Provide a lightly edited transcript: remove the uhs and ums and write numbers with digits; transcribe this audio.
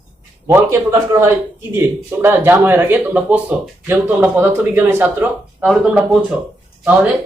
বলকে প্রকাশ করা হয় কি দিয়ে? তোমরা জানো, এর আগে তোমরা পড়ছো, যেহেতু তোমরা পদার্থবিজ্ঞানের ছাত্র, তাহলে তোমরা পড়ছো। তাহলে।